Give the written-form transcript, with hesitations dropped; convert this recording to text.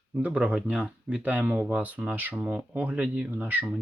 Доброго дня! Вітаємо вас у нашому огляді, у нашому